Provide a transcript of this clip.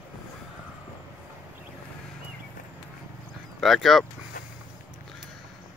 Back up.